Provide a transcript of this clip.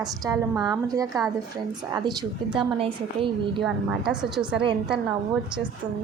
కష్టాలు మామూలుగా కాదు ఫ్రెండ్స్. అది చూపిద్దామనేసి అయితే ఈ వీడియో అనమాట. సో చూసారా ఎంత నవ్వు వచ్చేస్తుందో.